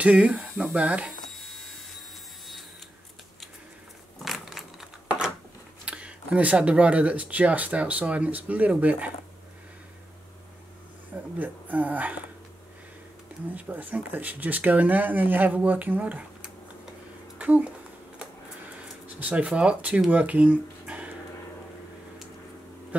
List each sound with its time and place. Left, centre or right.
0.0 s speech: centre
1.2 s printer: centre
4.2 s typing: centre
5.9 s speech: centre
11.3 s speech: right
13.6 s speech: centre
19.0 s speech: centre